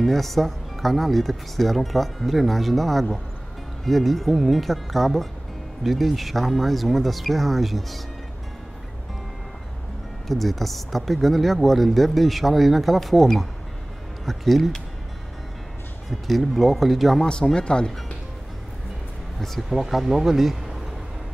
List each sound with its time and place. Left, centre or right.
0.0 s speech: centre
10.2 s speech: centre
16.1 s speech: centre
17.3 s speech: centre
19.7 s speech: centre